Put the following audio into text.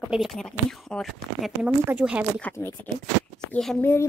कपड़े भी रखने बाद में। और मैं अपने मम्मी का जो है वो दिखाती हूँ, एक सेकेंड। ये है मेरी।